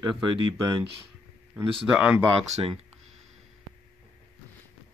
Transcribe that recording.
FIDBench, and this is the unboxing.